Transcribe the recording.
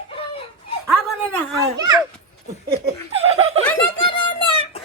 આ કોને ના.